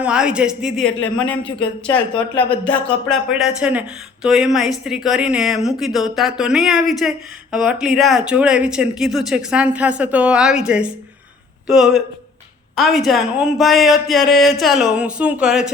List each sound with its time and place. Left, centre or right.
0.0 s speech: centre
1.4 s a man's voice: centre
2.3 s speech: centre